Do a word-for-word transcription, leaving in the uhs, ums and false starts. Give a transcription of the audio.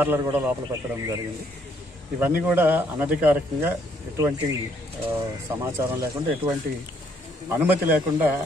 Parlour కూడా లోపల పెట్టడం జరిగింది. ఇవన్నీ కూడా అనధికారికంగా ఎటువంటి ఆ, సమాచారం లేకుండా, ఎటువంటి అనుమతి లేకుండా.